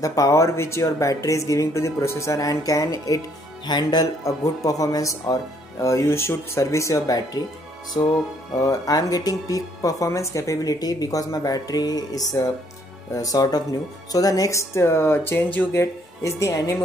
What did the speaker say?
The power which your battery is giving to the processor, and can it handle a good performance, or you should service your battery. So I'm getting peak performance capability because my battery is sort of new. So the next change you get is the